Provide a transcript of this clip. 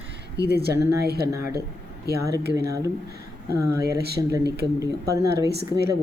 இது ஜனநாயக நாடு, யாருக்கு வேணாலும் எலெக்ஷனில் நிற்க முடியும். 16 வயசுக்கு மேலே.